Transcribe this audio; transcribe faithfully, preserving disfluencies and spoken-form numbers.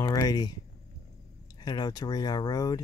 Alrighty, headed out to Radar Road.